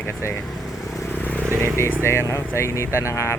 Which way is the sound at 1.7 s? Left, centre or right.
Left.